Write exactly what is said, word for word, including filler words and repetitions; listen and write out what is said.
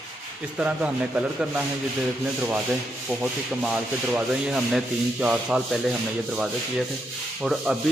इस तरह का हमने कलर करना है। ये देख लें दरवाज़े, बहुत ही कमाल के दरवाज़े। ये हमने तीन चार साल पहले हमने ये दरवाज़े किए थे और अभी।